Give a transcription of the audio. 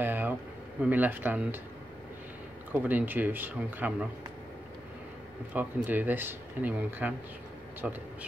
Out with my left hand covered in juice on camera. If I can do this, anyone can. Sod it.